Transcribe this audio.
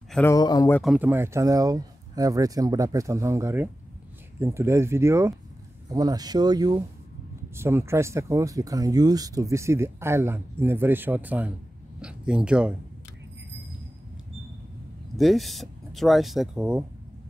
Hello and welcome to my channel, Everything Budapest and Hungary. In today's video, I want to show you some tricycles you can use to visit the island in a very short time. Enjoy. This tricycle